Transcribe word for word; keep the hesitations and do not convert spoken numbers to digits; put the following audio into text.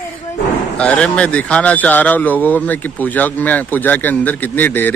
अरे मैं दिखाना चाह रहा हूँ लोगों में कि पूजा में पूजा के अंदर कितनी डेयरिंग।